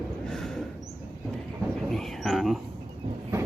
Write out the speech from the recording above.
นี่หาง